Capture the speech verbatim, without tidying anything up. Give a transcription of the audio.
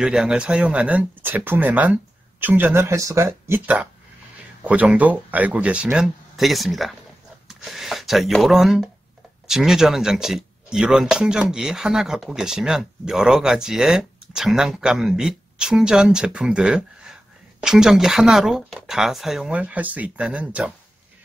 전류량을 사용하는 제품에만 충전을 할 수가 있다. 그 정도 알고 계시면 되겠습니다. 자, 요런 직류전원장치, 이런 충전기 하나 갖고 계시면 여러 가지의 장난감 및 충전 제품들 충전기 하나로 다 사용을 할 수 있다는 점.